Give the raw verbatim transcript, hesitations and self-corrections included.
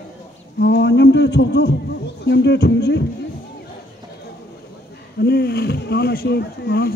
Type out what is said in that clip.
མཉམ་འབྲེལ་ཚོགས་གཙོ། མཉམ་འབྲེལ་དྲུང་ཆེ། 아니 나나시।